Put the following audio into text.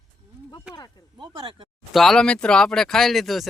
બપોરા કરે. તો હાલો મિત્રો, આપણે ખાઈ લીધું છે.